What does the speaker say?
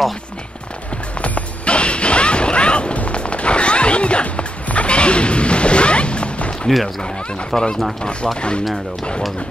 I knew that was going to happen. I thought I was locked on Naruto, but I wasn't.